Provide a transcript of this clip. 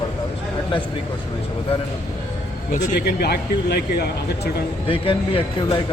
પડતા હોય છે. આટલા જ પ્રિકોશન હોય છે, વધારે નથી. Whether they can be active like other children. They can be active like.